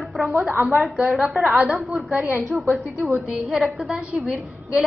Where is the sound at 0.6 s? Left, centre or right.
Centre.